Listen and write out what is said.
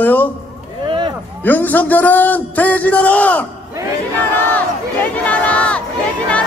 윤석열은 퇴진하라! 퇴진하라! 퇴진하라! 퇴진하라!